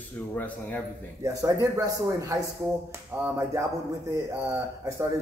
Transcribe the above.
Wrestling, everything. Yeah, so I did wrestle in high school. I dabbled with it. I started.